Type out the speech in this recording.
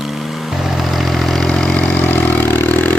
(no speech)